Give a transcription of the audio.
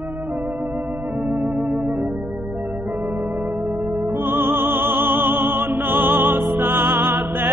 Com nossa.